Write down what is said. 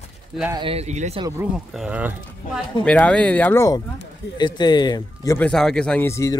La iglesia de los brujos. Ajá. Mira, ve, diablo. Yo pensaba que San Isidro.